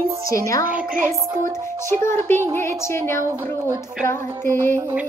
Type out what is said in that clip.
Ce ne-au crescut și doar bine ce ne-au vrut, frate.